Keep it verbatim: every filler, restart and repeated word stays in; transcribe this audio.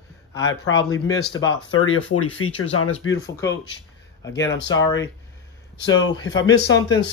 I probably missed about thirty or forty features on this beautiful coach. Again, I'm sorry. So if I missed something,